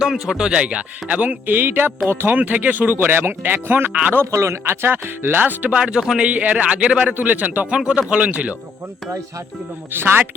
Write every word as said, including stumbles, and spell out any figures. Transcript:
একদম ছোট জায়গা এবং এইটা প্রথম থেকে শুরু করে এবং এখন আরও ফলন। আচ্ছা, লাস্ট বার যখন এই এর আগের বারে তুলেছেন তখন কত ফলন ছিল? তখন প্রায় ষাট কিলো মতো। ষাট।